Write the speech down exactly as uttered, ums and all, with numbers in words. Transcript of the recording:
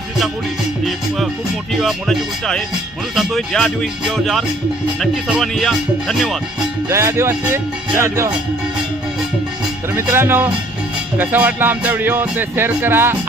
दाखवली ही अ, खूप मोठी अ, मोलाची गोष्ट आहे. म्हणून सांगतोय, जय आदिवासी जय जोहार. नक्की सर्वांनी या. धन्यवाद. जय आदिवासी, जय जोहार. तर मित्रांनो, कसा वाटला आमचा व्हिडिओ ते शेअर करा.